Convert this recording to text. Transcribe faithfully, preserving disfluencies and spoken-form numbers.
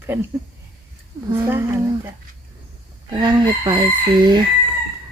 เพิ่น บูชานะจ๊ะ กำลังเฮ็ดบายสี